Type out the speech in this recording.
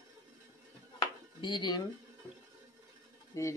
Birim.